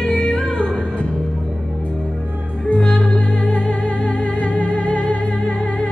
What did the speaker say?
You run away.